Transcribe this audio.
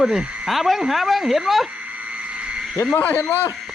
นี่หาเบิ้งหาเบิ้งเห็นบ่ เห็นบ่เห็นบ่